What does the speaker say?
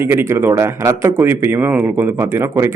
அதிகரிக்கிறதோட ரத்த கொதிப்பையுமே உங்களுக்கு வந்து பார்த்தீங்கன்னா குறைக்க.